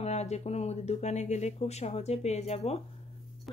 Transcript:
আমরা যে কোনো মুদি দোকানে গেলে খুব সহজে পেয়ে যাব।